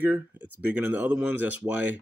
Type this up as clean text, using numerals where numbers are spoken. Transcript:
It's bigger than the other ones. That's why